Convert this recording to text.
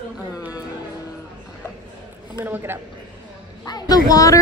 I'm gonna look it up. The water.